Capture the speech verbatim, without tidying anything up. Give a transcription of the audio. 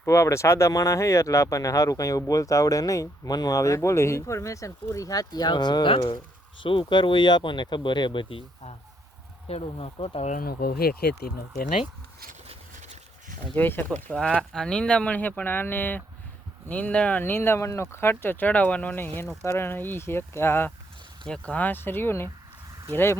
તો આપણે સાદા માણસ હે એટલે આપણને સારું કંઈ એવું બોલતા આવડે નહીં, મનમાં આવે એ બોલે હી. ઇન્ફોર્મેશન પૂરી સાચી આવશે કા? હા. શું કરવું એ આપણને ખબર હે બધી. હા, ખેડૂતનો ટોટલ અનુભવ છે ખેતીનો કે નહીં. આ જોઈ શકો છો, આ આ નિંદામણ છે, પણ આને નિંદા નિંદામણનો ખર્ચો ચડાવવાનો નહીં. એનું કારણ એ છે કે આ જે ઘાસ રહ્યું ને એ રહી.